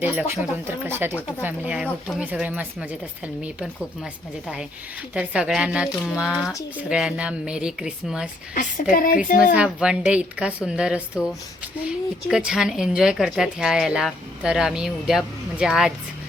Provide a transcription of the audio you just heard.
Lakshmi room. तर कशात YouTube family? I hope तुम्ही सगळे मस्त मजेत असाल. मी पण खूप मस्त मजेत आहे. तर सगळ्यांना, तुम्हा सगळ्यांना मेरी क्रिसमस. तर क्रिसमस हा वन डे इतका सुंदर असतो, इतकं छान एन्जॉय करतात ह्या याला. तर आम्ही उद्या, म्हणजे आज.